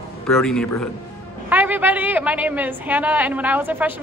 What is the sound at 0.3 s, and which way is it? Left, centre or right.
A woman's voice, centre.